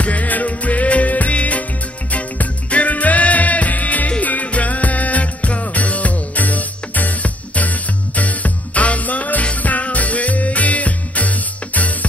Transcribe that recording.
Get ready, here I come. I'm on my way.